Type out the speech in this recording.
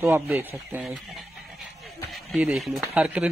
तो आप देख सकते हैं, ये देख लो हरकतें।